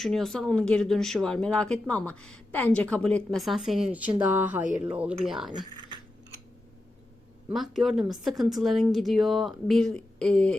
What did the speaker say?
Düşünüyorsan onun geri dönüşü var, merak etme ama bence kabul etmesen senin için daha hayırlı olur yani. Bak gördün mü, sıkıntıların gidiyor. Bir